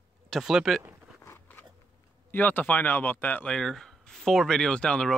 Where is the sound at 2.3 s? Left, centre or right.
Left.